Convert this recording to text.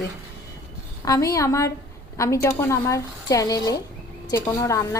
আমি যখন আমার চ্যানেলে যে কোনো রান্না।